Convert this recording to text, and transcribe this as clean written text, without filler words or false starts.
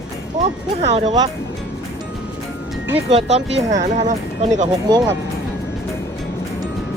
โอ้คือห่าวเดี๋ยววะ นี่เกิดตอนตี 5นะครับเนาะตอนนี้ก็6 โมงครับ